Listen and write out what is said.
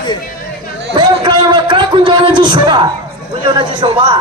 दोन काय मग काय कुंजवण्याची शोभा? कुंजवनाची शोभा.